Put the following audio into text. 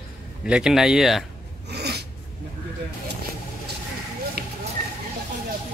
लेकिन नहीं है।